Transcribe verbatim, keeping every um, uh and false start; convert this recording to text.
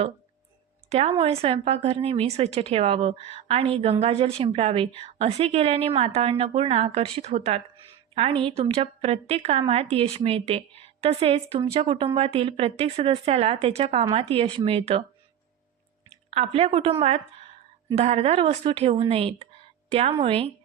त्यामुळे स्वयंपाकघर नेहमी स्वच्छ ठेवावं आणि गंगाजल शिंपडावे. असे केल्याने माता अन्नपूर्णा आकर्षित होतात आणि तुमच्या प्रत्येक कामात यश मिळते. तसेच तुमच्या कुटुंबातील प्रत्येक सदस्याला त्याच्या कामात यश मिळतं. आपल्या कुटुंबात धारदार वस्तू ठेवू नयेत. त्यामुळे.